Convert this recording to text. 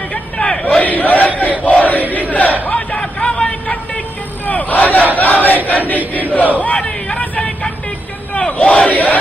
பொய் வழக்கு போடுகின்ற பாஜகவை கண்டிக்கின்றோம். பாஜகவை கண்டிக்கின்றோம். மோடி அரசை கண்டிக்கின்றோம். மோடி.